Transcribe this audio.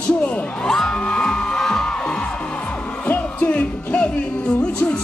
Captain Kevin Richardson.